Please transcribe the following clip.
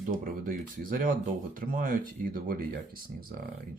Добре видають свій заряд, довго тримають і доволі якісні за інші.